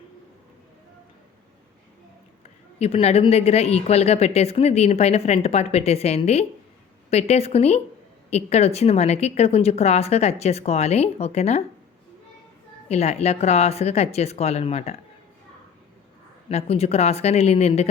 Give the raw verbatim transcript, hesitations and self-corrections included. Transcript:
ఇప్పుడు నడుము దగ్గర ఈక్వల్గా పెట్టేసుకుని దీనిపైన ఫ్రంట్ పార్ట్ పెట్టేసేయండి. పెట్టేసుకుని ఇక్కడ వచ్చింది మనకి, ఇక్కడ కొంచెం క్రాస్గా కట్ చేసుకోవాలి. ఓకేనా? ఇలా ఇలా క్రాస్గా కట్ చేసుకోవాలన్నమాట. నాకు కొంచెం క్రాస్గానే వెళ్ళింది, ఎందుకంటే.